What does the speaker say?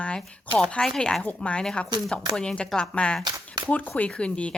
ขอไพ่ขยาย6ไม้นะคะ คุณสองคนยังจะกลับมาพูดคุยคืนดีกัน